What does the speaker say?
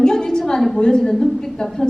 0.1초 만에 보여지는 눈빛과 표정.